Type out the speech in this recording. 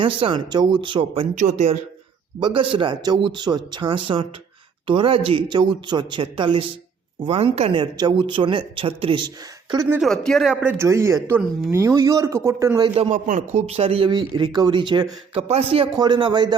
ભેંસાણ 1475, બગસરા 1466, ધોરાજી 1446, વાંકાનેર 1436. ખેડૂત મિત્રો, અત્યારે આપણે જોઈએ તો New York cotton વાયદામાં પણ ખૂબ સારી એવી રિકવરી છે. કપાસિયા ખોળના વાયદા.